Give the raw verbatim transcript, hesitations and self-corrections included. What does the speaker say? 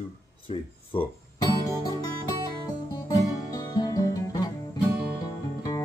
Three, four.